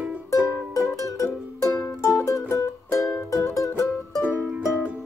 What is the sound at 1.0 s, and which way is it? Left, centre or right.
Music, left.